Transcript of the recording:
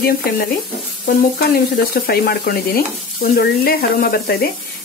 Medium ಫ್ಲೇಮ್ನಲ್ಲಿ ಒಂದು 3/4 ನಿಮಿಷದಷ್ಟು fry ಮಾಡ್ಕೊಂಡಿದ್ದೀನಿ. ಒಂದೊಳ್ಳೆ ಅರೋಮ ಬರ್ತಾ ಇದೆ.